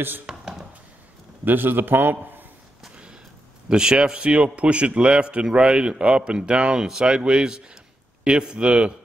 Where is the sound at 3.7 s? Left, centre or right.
Centre.